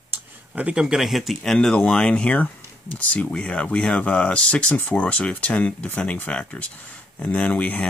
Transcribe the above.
I think I'm going to hit the end of the line here. Let's see what we have. We have 6 and 4, so we have 10 defending factors. And then we have